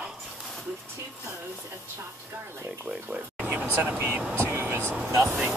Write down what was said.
With 2 cloves of chopped garlic. Wait, wait, wait. Human Centipede 2 is nothing.